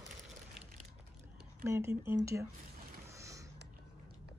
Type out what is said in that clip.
Made in India.